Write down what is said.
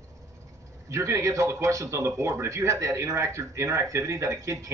You're going to get to all the questions on the board, but if you have that interactivity that a kid